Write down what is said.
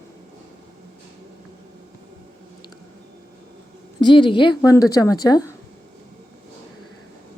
ಜೀರಿಗೆ 1 ಚಮಚ.